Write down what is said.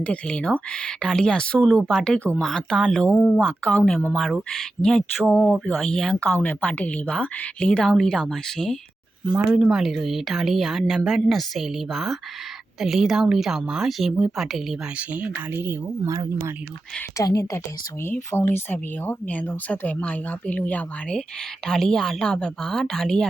တစ်ကလေးနော်။ဒါလေးကဆိုလိုပါတိတ်ကိုမှအသားလုံးဝကောင်းတယ်မမတို့ညက်ချောပြီးတော့အရန်ကောင်းတဲ့ပါတိတ်လေးပါ။4400ပါရှင်။မမတို့ညီမလေးတို့ရေဒါလေးကနံပါတ်20လေးပါ။4400မှာရေမွေးပါတိတ်လေးပါရှင်။ဒါလေးတွေကိုမမတို့ညီမလေးတို့ကြိုက်နှစ်သက်တယ်ဆိုရင်ဖုန်းလေးဆက်ပြီးတော့မြန်ဆုံးဆက်သွယ်မှာယူပေးလို့ရပါတယ်။ဒါလေးကအလှဘက်ပါ။ဒါလေးက